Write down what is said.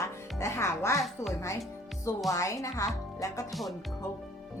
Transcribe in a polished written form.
แต่ถามว่าสวยไหมสวยนะคะ และก็ทนครบ